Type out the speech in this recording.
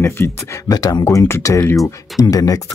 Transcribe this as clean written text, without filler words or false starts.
Benefits that I'm going to tell you in the next.